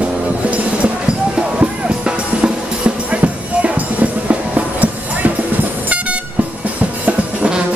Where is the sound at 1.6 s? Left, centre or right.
Right.